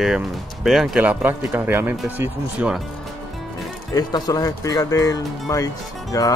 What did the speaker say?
Vean que la práctica realmente sí funciona. Estas son las espigas del maíz ya.